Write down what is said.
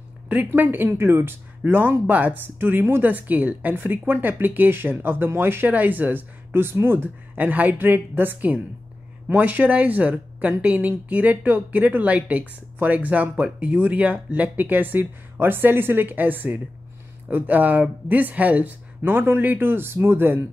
Treatment includes long baths to remove the scale and frequent application of the moisturizers to smooth and hydrate the skin. Moisturizer containing keratolytics, for example urea, lactic acid or salicylic acid. This helps not only to smoothen